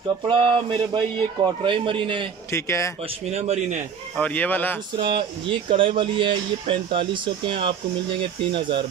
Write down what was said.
कपड़ा मेरे भाई ये कोटराई मरीन है, ठीक है, पश्मीना मरीन है। और ये वाला दूसरा ये कढ़ाई वाली है, ये 4500 के हैं, आपको मिल जाएंगे 3000।